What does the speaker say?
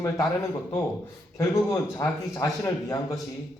따르는 것도 결국은 자기 자신을 위한 것이.